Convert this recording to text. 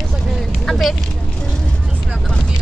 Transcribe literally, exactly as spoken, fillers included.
Hampir.